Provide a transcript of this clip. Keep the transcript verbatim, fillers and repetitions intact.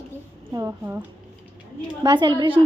ఓహో, బాగా సెలబ్రేషన్.